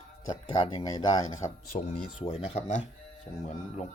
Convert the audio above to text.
จัดการยังไงได้นะครับ ทรงนี้สวยนะครับนะทรงเหมือนหลวง